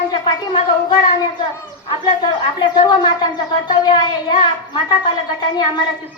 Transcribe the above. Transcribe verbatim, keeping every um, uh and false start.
त्यांच्या पाठीमागं उभं राहण्याचं आपलं सर्व आपल्या सर्व मातांचं कर्तव्य आहे. या माता पालक गटाने आम्हाला शिकवलं.